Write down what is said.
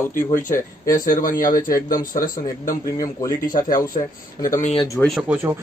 આવતી હોય છે એ શેરવાની આવે છે. એકદમ સરસ અને એકદમ પ્રીમિયમ ક્વોલિટી સાથે આવશે અને તમે અહીંયા જોઈ શકો છો.